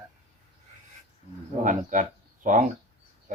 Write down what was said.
ว่าหันกัดสอง